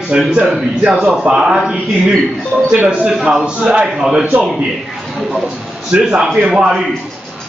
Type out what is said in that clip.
成正比，叫做法拉第定律。这个是考试爱考的重点。磁场变化率。